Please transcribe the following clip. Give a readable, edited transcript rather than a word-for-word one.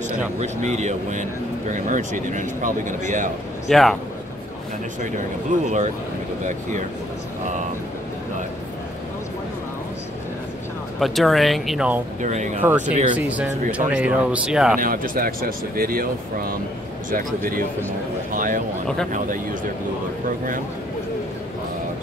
Sending rich media when during an emergency the internet's probably going to be out. Yeah. Not necessarily during a blue alert. Let me go back here. But during, you know, during hurricane season, tornadoes, yeah. And now I've just accessed a video from this actual video from Ohio on how they use their blue alert program.